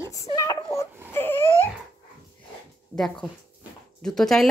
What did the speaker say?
বিছনার মধ্যে দেখো জুতো চাইলাম।